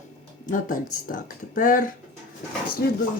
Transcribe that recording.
Натальці. Так, тепер слідуючий.